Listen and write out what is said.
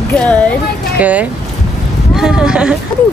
Good. Good.